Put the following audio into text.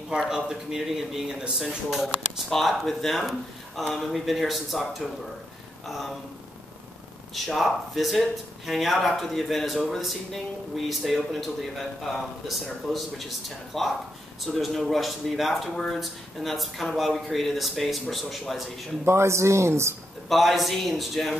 Part of the community and being in the central spot with them. And we've been here since October. Shop, visit, hang out after the event is over this evening. We stay open until the event, the center closes, which is 10 o'clock. So there's no rush to leave afterwards, and that's kind of why we created this space for socialization. Buy zines. Buy zines, Jim.